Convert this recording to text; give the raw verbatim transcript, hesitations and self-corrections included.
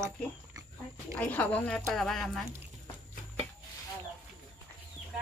Aquí. Hay jabón para lavar la mano.